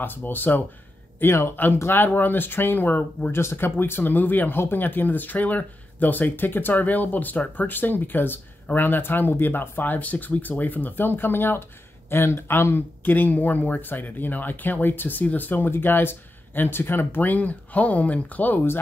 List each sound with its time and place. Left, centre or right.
0.0 s speech: left
1.2 s speech: left